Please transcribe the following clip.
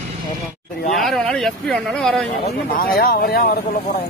யார் வேணாலும் எஸ்பி வேணாலும் வர வைங்க. நாங்க ஏன் அவரை ஏன் வர சொல்ல போறோம்?